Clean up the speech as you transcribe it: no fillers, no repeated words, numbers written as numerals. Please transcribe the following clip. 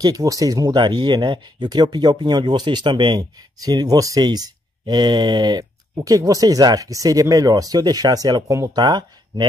Que que vocês mudariam, né? Eu queria pedir a opinião de vocês também. Se vocês, o que que vocês acham que seria melhor? Se eu deixasse ela como tá, né?